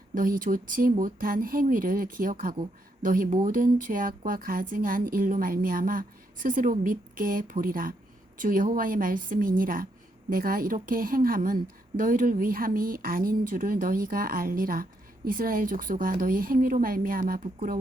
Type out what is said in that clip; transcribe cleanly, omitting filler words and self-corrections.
너희 좋지 못한 행위를 기억하고 너희 모든 죄악과 가증한 일로 말미암아 스스로 밉게 보리라. 주 여호와의 말씀이니라. 내가 이렇게 행함은 너희를 위함이 아닌 줄을 너희가 알리라. 이스라엘 족속아, 너희 행위로 말미암아 부끄러워.